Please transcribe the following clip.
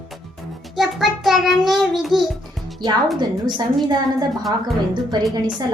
72ನೇ ವಿಧಿ. ಯಾವುದನ್ನು ಸಂವಿಧಾನದ ಭಾಗವೆಂದು ಪರಿಗಣಿಸಲಾಗುವುದಿಲ್ಲ?